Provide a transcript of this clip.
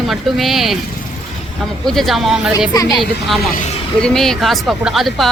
மட்டுமே நம்ம பூஜை ஜாமான் வாங்குறது எப்பயுமே இது. ஆமாம், எதுவுமே காசு பார்க்கக்கூடாது. அது.